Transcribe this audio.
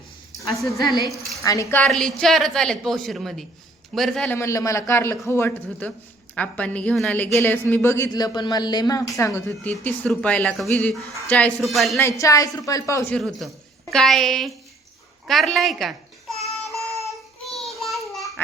असंच झालंय. आणि कारली चारच आलेत पावशेरमध्ये. बरं झालं म्हणलं, मला कारलं खाऊ वाटत होतं. आप्पांनी घेऊन आले. गेल्या वेळेस मी बघितलं पण मला लय महाग सांगत होती, 30 रुपयाला का 20, 40 रुपयाला, नाही 40 रुपयाला पावशेर होतं. काय कारलं आहे का?